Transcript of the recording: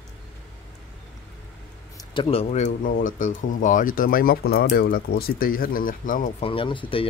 Chất lượng của Renault là từ khung vỏ cho tới máy móc của nó đều là của City hết nè nha, nó một phần nhánh của City.